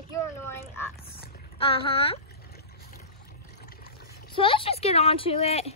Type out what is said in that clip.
You're annoying us. Uh-huh. So let's just get on to it.